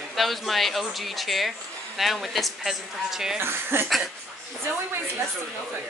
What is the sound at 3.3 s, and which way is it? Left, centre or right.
Speech, right.